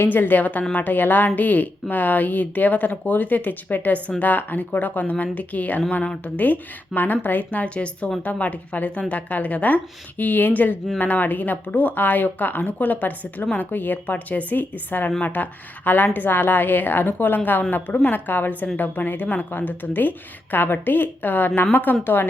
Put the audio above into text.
Angel దేవత అన్నమాట. ఎలా అండి ఈ దేవతను కోరితే తెచ్చిపెట్టేస్తుందా అని కూడా కొంతమందికి అనుమానం ఉంటుంది. మనం ప్రయత్నాలు చేస్తూ ఉంటాం, వాటికి ఫలితం దక్కాలి కదా. ఈ ఏంజల్ మనం అడిగినప్పుడు ఆ యొక్క అనుకూల పరిస్థితులు మనకు ఏర్పాటు చేసి ఇస్తారనమాట. అలాంటి అలా అనుకూలంగా ఉన్నప్పుడు మనకు కావాల్సిన డబ్బు అనేది మనకు అందుతుంది. కాబట్టి నమ్మకంతో.